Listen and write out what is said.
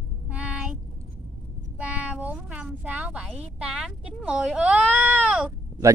2 3 4 5 6 7 8 9 10. Ô. Là.